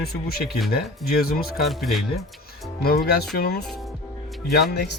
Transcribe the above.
Menüsü bu şekilde. Cihazımız CarPlay'li. Navigasyonumuz Yandex.